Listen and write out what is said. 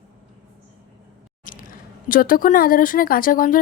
যতক্ষণ না আদা রসুনের কাঁচা গন্ধ।